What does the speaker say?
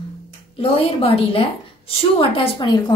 Lower பாடியில் shoe attach பண்ணியிருக்கோம்.